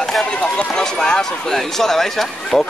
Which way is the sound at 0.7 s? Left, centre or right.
Centre.